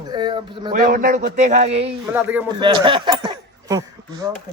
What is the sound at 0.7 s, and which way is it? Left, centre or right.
A man's voice, right.